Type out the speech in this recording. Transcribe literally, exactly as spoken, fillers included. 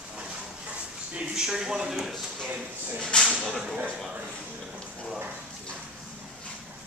Steve, you sure you wanna do this? Other door's locked. Hold on.